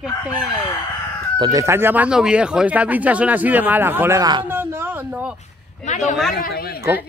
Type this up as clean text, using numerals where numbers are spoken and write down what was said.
Que esté. Pues te están llamando viejo, estas bichas son así de malas, colega. No, no, no, no. Mario, ¿Cómo?